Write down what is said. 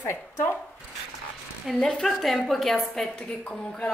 Perfetto. E nel frattempo che aspetto che comunque la